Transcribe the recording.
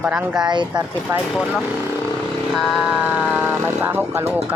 Barangay 35 po, no? Maypajo, Caloocan.